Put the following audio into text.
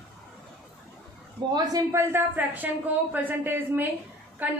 बहुत सिंपल था फ्रैक्शन को परसेंटेज में।